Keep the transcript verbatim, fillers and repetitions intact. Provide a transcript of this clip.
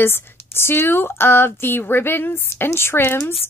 Is two of the ribbons and trims.